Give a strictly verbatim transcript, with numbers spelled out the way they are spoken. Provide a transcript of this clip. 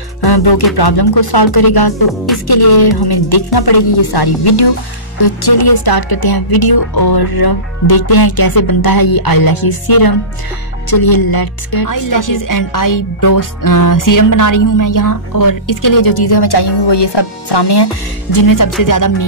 Bro के problem को solve करेगा। तो इसके लिए हमें देखना पड़ेगी ये सारी वीडियो। तो चलिए स्टार्ट करते हैं वीडियो और देखते हैं कैसे बनता है ये आई लैशेज सीरम। चलिए let's get eye lashes and eyebrow serum बना रही हूँ मैं यहाँ, और इसके लिए जो चीज़ें हमें चाहिए वो ये सब सामने हैं, जिनमें सबसे ज़्यादा।